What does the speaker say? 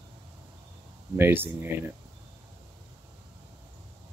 Amazing, ain't it?